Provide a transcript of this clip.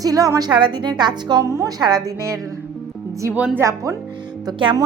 ছিল আমার সারাদিনের কাজকর্ম, সারাদিনের জীবনযাপন। তো কেমন